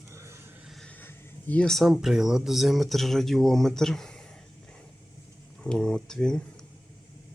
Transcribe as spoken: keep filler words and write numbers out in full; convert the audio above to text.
Є сам прилад, дозиметр, радіометр. От він.